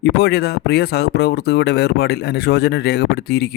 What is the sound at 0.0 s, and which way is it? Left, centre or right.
Speech, left.